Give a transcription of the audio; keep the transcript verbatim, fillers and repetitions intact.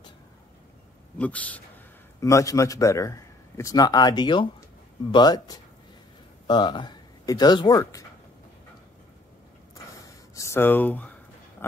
Looks much, much better. It's not ideal, but uh, it does work. So.